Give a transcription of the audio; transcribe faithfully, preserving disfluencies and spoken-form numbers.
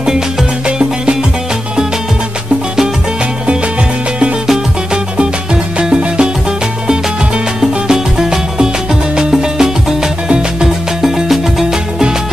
(no speech)